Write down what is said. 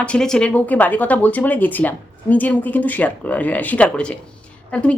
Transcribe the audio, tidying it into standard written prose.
ছেলে ছেলের বউকে বাজে কথা বলছে বলে গেছিলাম, নিজের মুখে কিন্তু স্বীকার করেছে। তাহলে তুমি